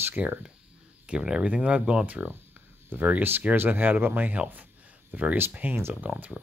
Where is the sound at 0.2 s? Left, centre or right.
Centre.